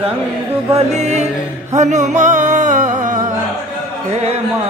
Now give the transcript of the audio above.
Bali Hanuman. Hey.